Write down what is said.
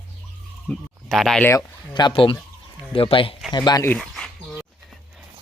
ตาได้แล้วครับผม เดี๋ยวไปให้บ้านอื่น